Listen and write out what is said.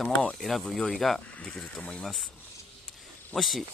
を選ぶ用意ができると思います。もし。